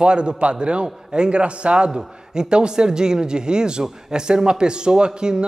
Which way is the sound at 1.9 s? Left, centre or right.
Right.